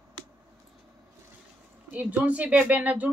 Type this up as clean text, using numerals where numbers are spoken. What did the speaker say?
इब जुण सी बेबे ने जुण